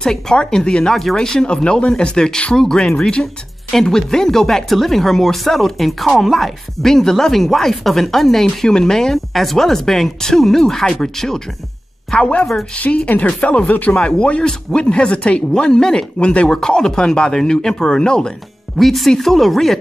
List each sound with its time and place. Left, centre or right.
0.0 s speech: centre
3.8 s speech: centre
9.1 s a woman's voice: centre; by 13.9 s left
13.9 s speech: left
16.4 s speech: centre
18.8 s speech: centre